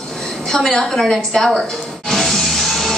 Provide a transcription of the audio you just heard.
Coming up in our next hour.